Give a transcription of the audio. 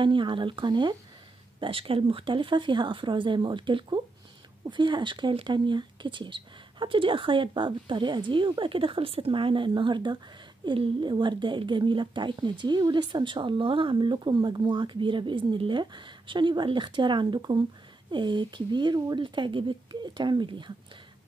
تانية على القناة بأشكال مختلفة، فيها أفرع زي ما قلت لكم وفيها أشكال تانية كتير. هبتدي أخيط بقى بالطريقة دي، وبقى كده خلصت معانا النهاردة الوردة الجميلة بتاعتنا دي. ولسه إن شاء الله هعمل لكم مجموعة كبيرة بإذن الله عشان يبقى الاختيار عندكم كبير واللي تعجبك تعمليها.